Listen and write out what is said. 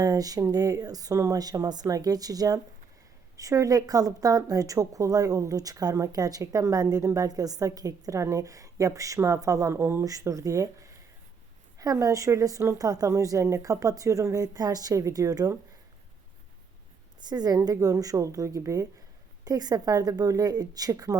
Şimdi sunum aşamasına geçeceğim. Şöyle kalıptan çok kolay oldu çıkarmak gerçekten. Ben dedim belki ıslak kektir, hani yapışma falan olmuştur diye. Hemen şöyle sunum tahtamı üzerine kapatıyorum ve ters çeviriyorum. Sizlerin de görmüş olduğu gibi tek seferde böyle çıkma.